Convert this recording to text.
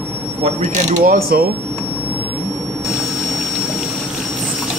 What we can do also.